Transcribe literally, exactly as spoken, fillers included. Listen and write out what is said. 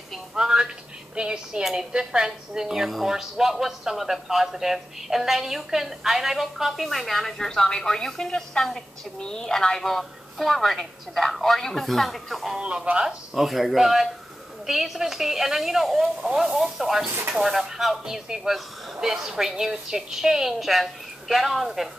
Worked? Do you see any differences in your Uh-huh. course? What was some of the positives? And then you can, and I will copy my managers on it, or you can just send it to me and I will forward it to them, or you can Okay. send it to all of us. Okay, good. But these would be, and then, you know, all, all, also our support of how easy was this for you to change and get on with.